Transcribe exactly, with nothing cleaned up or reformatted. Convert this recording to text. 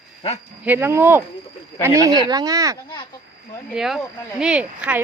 ฮะ เห็ดละโงก อันนี้เห็ดละงาก ละงากก็เหมือน เดี๋ยว นี่ไข่